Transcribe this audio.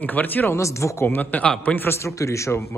Квартира у нас двухкомнатная. По инфраструктуре еще.